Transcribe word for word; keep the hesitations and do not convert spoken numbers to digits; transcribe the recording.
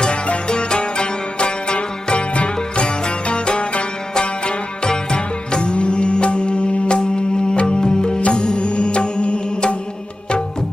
(no speech)